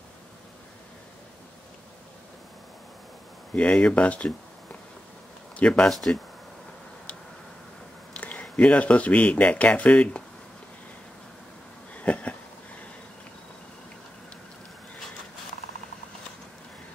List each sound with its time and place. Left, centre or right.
3.5 s speech: centre
5.6 s speech: centre
8.2 s speech: left
12.0 s a sound: left